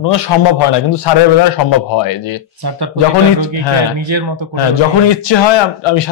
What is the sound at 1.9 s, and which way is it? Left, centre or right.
Speech, left.